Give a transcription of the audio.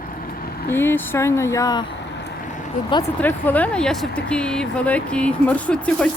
І щойно я за 23 хвилини, я ще в такій великій маршрутці, хоч.